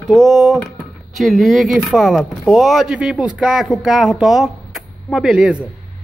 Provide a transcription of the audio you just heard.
Te liga e fala, pode vir buscar que o carro tá, ó, uma beleza.